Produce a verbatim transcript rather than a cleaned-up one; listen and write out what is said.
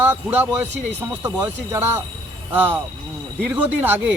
খুড়া বয়সীর এই সমস্ত বয়সী যারা দীর্ঘদিন আগে।